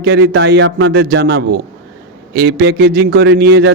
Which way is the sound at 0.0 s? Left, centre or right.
Right.